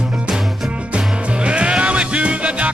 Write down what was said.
Well, I went to the doctor.